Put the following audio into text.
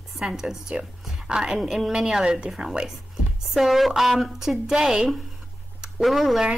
sentence too, and in many other different ways. So today we will learn.